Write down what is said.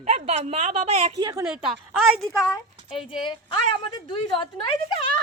মা বাবা একই এখন এটা। আয় দিকে আয়, এই যে আয় আমাদের দুই রত্ন, এইদিকে।